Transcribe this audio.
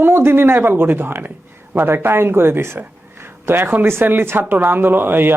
কোনো দিনই ন্যায়পাল গঠিত হয় নাই, বাট একটা আইন করে দিছে। তো এখন রিসেন্টলি ছাত্ররা আন্দোলন।